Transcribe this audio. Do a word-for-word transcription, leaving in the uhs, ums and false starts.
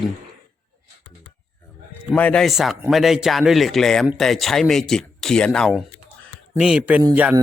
ไม่ได้สักไม่ได้จารด้วยเหล็กแหลม แต่ใช้เมจิกเขียนเอา นี่เป็นยัน